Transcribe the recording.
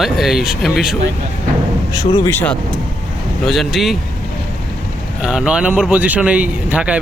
এই এমভি সুরভি 7 নৌযানটি 9 নম্বর পজিশনেই ঢাকায়।